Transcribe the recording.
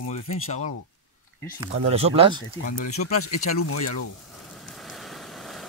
Como defensa o algo. Cuando le soplas. Cuando le soplas, echa el humo ella luego.